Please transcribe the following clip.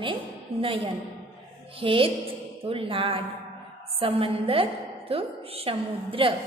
નયન, હેત તો લાડ, સમંદર તો સમુદ્ર.